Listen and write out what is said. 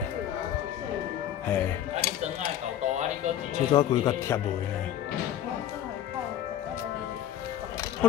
嘿，这抓规个贴袂呢。